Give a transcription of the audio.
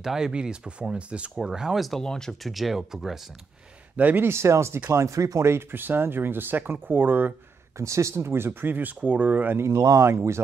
Diabetes performance this quarter. How is the launch of Toujeo progressing? Diabetes sales declined 3.8% during the second quarter, consistent with the previous quarter and in line with